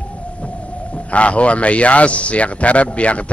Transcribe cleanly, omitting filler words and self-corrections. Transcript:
ها هو مياس يقترب.